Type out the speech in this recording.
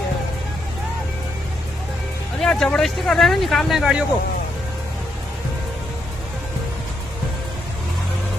अरे यार जबरदस्ती कर रहे हैं ना, निकाल रहे हैं गाड़ियों को।